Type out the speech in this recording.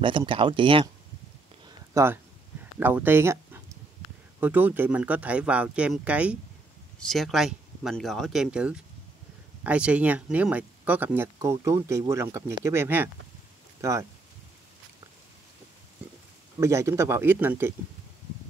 Để tham khảo anh chị ha. Rồi, đầu tiên á, cô chú anh chị mình có thể vào cho em cái CH Play, mình gõ cho em chữ IC nha. Nếu mà có cập nhật cô chú anh chị vui lòng cập nhật giúp em ha. Rồi, bây giờ chúng ta vào X nè anh chị.